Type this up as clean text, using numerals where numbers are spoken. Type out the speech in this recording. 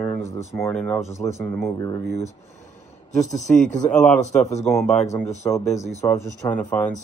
Errands this morning, and I was just listening to movie reviews just to see, because a lot of stuff is going by because I'm just so busy. So I was just trying to find